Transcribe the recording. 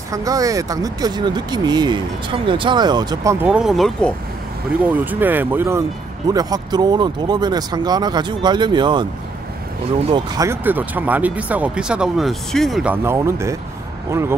상가에 딱 느껴지는 느낌이 참 괜찮아요. 접한 도로도 넓고, 그리고 요즘에 뭐 이런 눈에 확 들어오는 도로변에 상가 하나 가지고 가려면 어느 정도 가격대도 참 많이 비싸고, 비싸다 보면 수익률도 안 나오는데 오늘.